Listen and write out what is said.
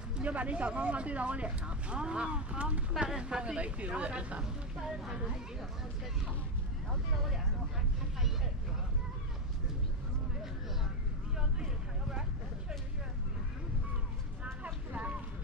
你就把这小方框对到我脸上，行了。好。半摁它对，然后咱就半摁它时候，那几个小方框就在跳，然后对到我脸上之后，咔咔一摁就完了。必须要对着看，要不然确实是看不出来。